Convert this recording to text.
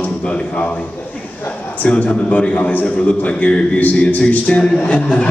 Buddy Holly. It's the only time that Buddy Holly's ever looked like Gary Busey. And so you're standing in the